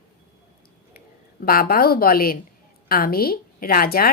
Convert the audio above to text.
বাবাও বলেন, আমি রাজার।